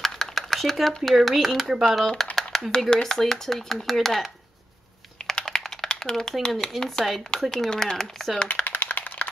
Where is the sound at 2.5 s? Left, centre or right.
Centre.